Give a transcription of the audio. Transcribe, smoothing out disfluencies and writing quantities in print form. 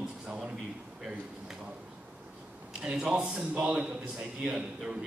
Because I want to be buried with my fathers. And it's all symbolic of this idea that there would be